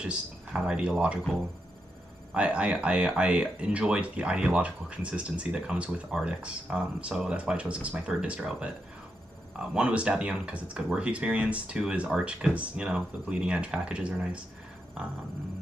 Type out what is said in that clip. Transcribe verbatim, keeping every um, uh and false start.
Just had ideological. I, I, I, I enjoyed the ideological consistency that comes with Artix, um, so that's why I chose this as my third distro. But uh, one was Debian because it's good work experience. Two is Arch because, you know, the bleeding edge packages are nice. Um,